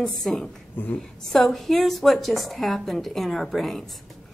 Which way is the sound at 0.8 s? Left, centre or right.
Left.